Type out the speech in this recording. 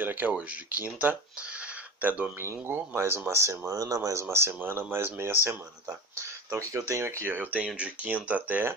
Que é hoje, de quinta até domingo, mais uma semana, mais uma semana, mais meia semana, tá? Então o que que eu tenho aqui? Eu tenho de quinta até.